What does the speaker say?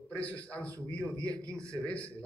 Precios han subido 10, 15 veces.